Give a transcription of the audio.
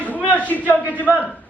싶으면 쉽지 않겠지만.